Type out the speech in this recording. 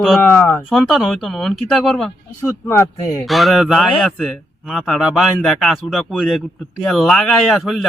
সন্তান হইতো না, অন কিতা করবা? সুত মাতে। পরে যাই আছে মাথাটা বাইন্দা কাঁচুটা কইরে একটু তেল লাগাইয়া শরীরটা।